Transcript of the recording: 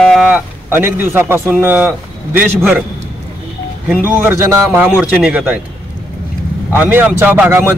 अनेक दिवसापासून देशभर हिंदू गर्जना महामोर्चे निघत आहेत. आम्ही आमच्या भागामध्ये.